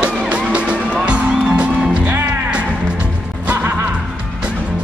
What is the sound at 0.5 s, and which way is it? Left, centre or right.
Music, right.